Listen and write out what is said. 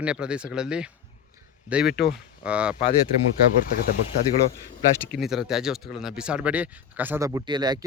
ಅರಣ್ಯ ಪ್ರದೇಶಗಳಲ್ಲಿ ದಯವಿಟ್ಟು ಪಾದಯಾತ್ರೆ ಮೂಲಕ ಬರ್ತಕ್ಕಂಥ ಭಕ್ತಾದಿಗಳು ಪ್ಲಾಸ್ಟಿಕ್ ಇನ್ನಿತರ ತ್ಯಾಜ್ಯ ವಸ್ತುಗಳನ್ನು ಬಿಸಾಡಬೇಡಿ, ಕಸದ ಬುಟ್ಟಿಯಲ್ಲಿ ಹಾಕಿ.